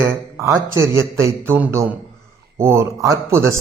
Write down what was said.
ஆச்சரியத்தை தூண்டும் ஓர் அற்புத.